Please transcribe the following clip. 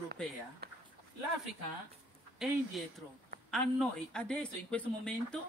Europea, l'Africa è indietro. A noi adesso in questo momento.